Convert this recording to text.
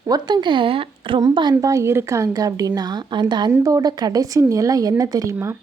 ஒருத்தங்க ரொம்ப அன்பாக இருக்காங்க அப்படின்னா அந்த அன்போட கடைசி நிலை என்ன தெரியுமா?